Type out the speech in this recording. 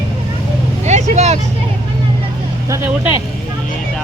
ए शिवाक्ष. चल उठे.